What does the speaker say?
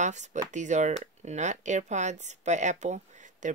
But these are not AirPods by Apple. They're